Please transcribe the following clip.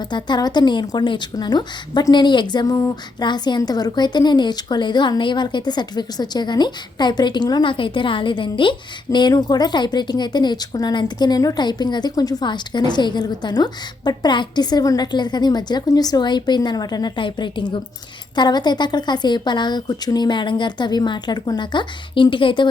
తర్వాత నేను కూడా నేర్చుకున్నాను. బట్ నేను ఎగ్జామ్ రాసేంత వరకు అయితే నేను నేర్చుకోలేదు. అన్నయ్య వాళ్ళకైతే సర్టిఫికెట్స్ వచ్చాయి కానీ టైప్ రైటింగ్లో నాకైతే రాలేదండి. నేను కూడా టైప్ రైటింగ్ అయితే నేర్చుకున్నాను. అందుకే నేను టైపింగ్ అది కొంచెం ఫాస్ట్గానే చేయగలుగుతాను. బట్ ప్రాక్టీస్ ఉండట్లేదు కదా ఈ మధ్యలో, కొంచెం స్లో అయిపోయింది అనమాట నా టైప్ రైటింగ్. తర్వాత అయితే అక్కడ కాసేపు అలాగా కూర్చుని మేడం గారితో అవి మాట్లాడుకున్నాక ఇంటికైతే.